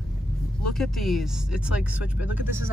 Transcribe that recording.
Look at these. It's like switchblade. Look at this is.